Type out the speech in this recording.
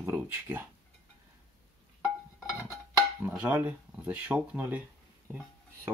В ручке. Нажали, защелкнули, и все.